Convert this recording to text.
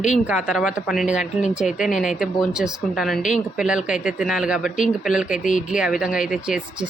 ఇంకా ఆ తర్వాత 12 గంటల నుంచి అయితే నేనైతే భోంచేసుకుంటానండి. ఇంకా పిల్లలకైతే తినాలి కాబట్టి ఇంక పిల్లలకైతే ఇడ్లీ ఆ విధంగా అయితే చేసి.